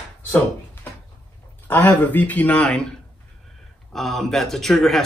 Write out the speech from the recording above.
So I have a VP9 that the trigger has